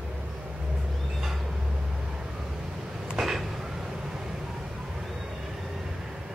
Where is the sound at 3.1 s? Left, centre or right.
Centre.